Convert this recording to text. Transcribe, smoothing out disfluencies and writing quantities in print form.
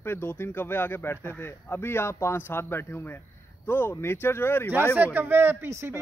पे 2-3 कौवे आगे बैठते थे, अभी यहाँ 5-7 बैठे हुए हैं, तो नेचर जो है रिवाइव हो रही है। जैसे कौवे पीसीबी।